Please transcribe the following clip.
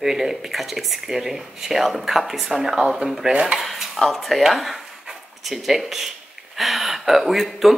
Böyle birkaç eksikleri şey aldım. Capri-Sonne aldım buraya. Altay'a içecek. Uyuttum.